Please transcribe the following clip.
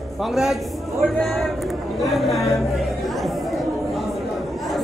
Congrats.